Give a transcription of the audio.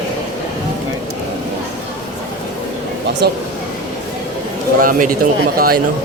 Pasok. Marami ditong kumakain, no?